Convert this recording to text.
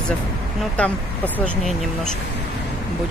Но там посложнее немножко будет.